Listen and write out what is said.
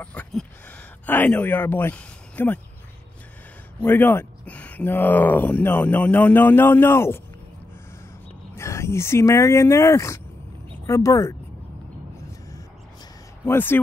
I know you are, boy. Come on. Where are you going? No, no, no, no, no, no, no. You see Mary in there? Or Bert? You want to see